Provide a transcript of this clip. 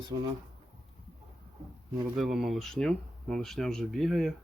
Ось вона народила малишню. Малишня вже бігає.